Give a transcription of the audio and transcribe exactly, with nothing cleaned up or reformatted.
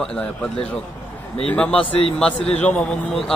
Il n'y a pas de légende. Mais il m'a massé, il m'a massé les jambes avant de, mon-